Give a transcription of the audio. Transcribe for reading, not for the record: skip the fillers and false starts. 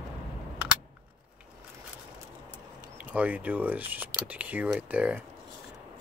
All you do is just put the key right there.